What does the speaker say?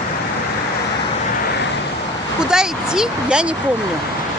Куда идти, я не помню.